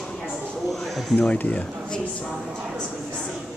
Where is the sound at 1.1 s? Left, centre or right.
Left.